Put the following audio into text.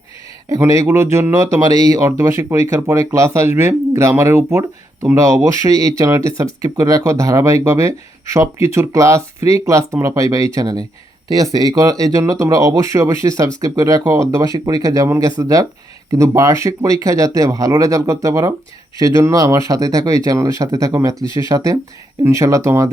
এখন এগুলোর জন্য তোমার এই অর্ধবার্ষিক পরীক্ষার পরে ক্লাস আসবে গ্রামারের উপর। তোমরা অবশ্যই এই চ্যানেলটি সাবস্ক্রাইব করে রাখো। ধারাবাহিকভাবে সব কিছুর class, free class তোমরা পাইবা এই চ্যানেলে, ঠিক আছে? এই জন্য তোমরা অবশ্যই অবশ্যই সাবস্ক্রাইব করে রাখো। অর্ধবার্ষিক পরীক্ষা যেমন গেছে যাক, কিন্তু বার্ষিক পরীক্ষায় যাতে ভালো রেজাল্ট করতে পারো, সেজন্য আমার সাথে থাকো, এই চ্যানেলের সাথে থাকো, ম্যাথলিসের সাথে। ইনশাল্লাহ তোমাদের।